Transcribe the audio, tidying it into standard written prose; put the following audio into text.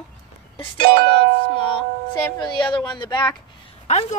It's still a little small. Same for the other one in the back. I'm going.